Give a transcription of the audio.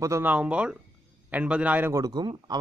31 ആകുമ്പോൾ 80,000 കൊടുക്കും.